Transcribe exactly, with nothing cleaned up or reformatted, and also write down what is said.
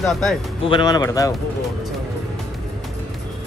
आता है। वो बनवाना पड़ता है वो।